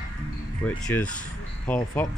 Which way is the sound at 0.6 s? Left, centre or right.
Centre.